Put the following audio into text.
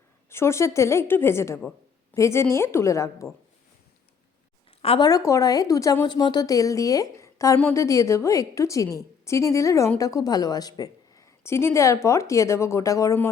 সর্ষের তেলে একটু ভেজে নেব। ভেজে নিয়ে তুলে রাখবো। আবারও কড়াইয়ে 2 চামচ মতো তেল দিয়ে তার মধ্যে দিয়ে দেবো একটু চিনি। চিনি দিলে রঙটা খুব ভালো আসবে। চিনি দেওয়ার পর দিয়ে দেবো গোটা গরম।